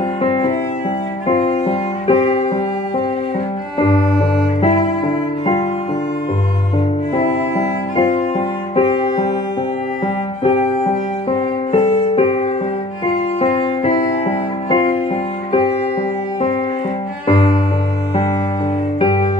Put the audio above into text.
(no speech)